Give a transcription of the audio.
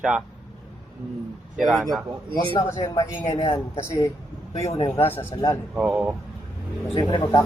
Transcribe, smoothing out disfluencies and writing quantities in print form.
Siya. Sira na. Po. Tapos na kasi yan, maingay na yan kasi tuyo na yung grasa sa lalim. Oo. So, siyempre, magkaka